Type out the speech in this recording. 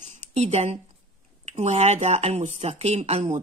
إذا وهذا المستقيم.